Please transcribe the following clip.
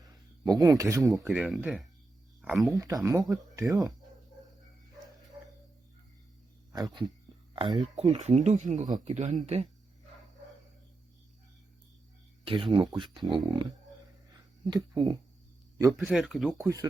먹으면 계속 먹게 되는데 안 먹으면 또 안 먹어도 돼요. 알코올 중독인 것 같기도 한데 계속 먹고 싶은 거 보면. 근데 뭐 옆에서 이렇게 놓고 있어.